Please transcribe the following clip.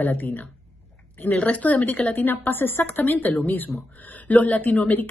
Latina. En el resto de América Latina pasa exactamente lo mismo. Los latinoamericanos